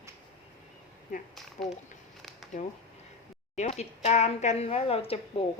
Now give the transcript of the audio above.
เนี่ยปลูก เดี๋ยวติดตามกันว่าเราจะปลูก